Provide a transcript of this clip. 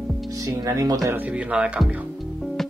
sin ánimo de recibir nada a cambio.